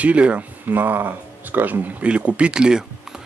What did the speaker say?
Усилия на, скажем, или купить ли.